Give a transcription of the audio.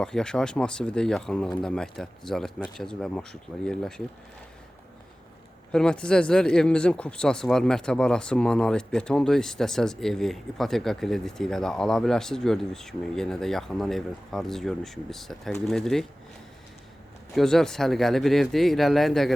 Yaşayış massividir, yaxınlığında məktəb, ticarət mərkəzi və marşrutlar yerləşir. Hörmətli izləyicilər, evimizin kupçası var, mərtəbə arası monolit betondur. İstəsəz evi ipoteka krediti ilə də ala bilərsiniz. Gördüyünüz kimi yenə də yaxından evin xarici görünüşünü biz sizə təqdim edirik. Gözəl, səliqəli bir evdir. İrəliləyən dəqiqələrdə.